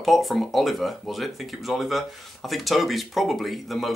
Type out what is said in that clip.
Apart from Oliver, was it? I think it was Oliver. I think Toby's probably the most